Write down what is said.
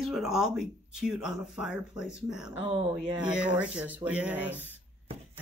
These would all be cute on a fireplace mantel. Oh, yeah, Yes, gorgeous, wouldn't they? Yes.